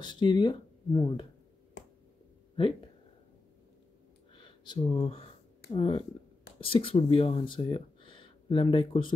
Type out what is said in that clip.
Posterior mode, right? So 6 would be our answer here. Lambda equals to